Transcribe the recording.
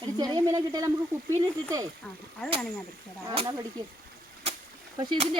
ഒരു ചെറിയ മീനെ കിട്ടിയാൽ നമുക്ക് കുപ്പിയിലിട്ടിട്ടേ. അത് വേണമെങ്കിൽ ഞാൻ പിടിച്ചു. എന്നാ പിടിക്കും. പക്ഷെ ഇതിന്റെ.